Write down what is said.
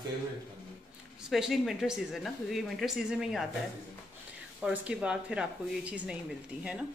Specially in winter season ना, क्योंकि winter season में ही आता है और उसके बाद फिर आपको ये चीज़ नहीं मिलती है ना।